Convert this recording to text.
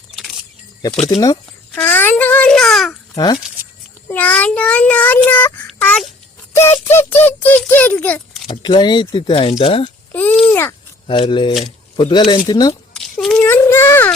ఎప్పుడు తిన్నావు? ఆ? అట్లనే తిత్తే అయిందా? అరే, పొద్దుగాల ఏం తిన్నావు?